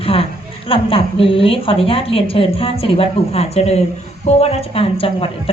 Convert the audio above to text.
ค่ะลำดับนี้ขออนุญาตเรียนเชิญท่านสิริวัฒน์บุภาเจริญ ผู้ว่าราชการจังหวัดอุต